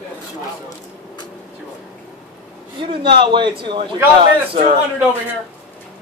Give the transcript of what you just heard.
You do not weigh 200 We got minus pounds, sir. 200 over here.